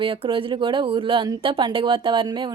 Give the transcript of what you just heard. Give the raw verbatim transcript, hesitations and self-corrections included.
ఒక్క రోజులు కూడా ఊర్లో అంతా పండగ వాతావరణమే.